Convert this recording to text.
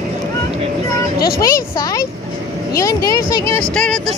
Just wait, Sai. You and Darius are gonna start at the